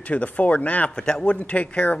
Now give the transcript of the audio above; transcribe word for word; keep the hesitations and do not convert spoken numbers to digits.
To the forward and aft, but that wouldn't take care of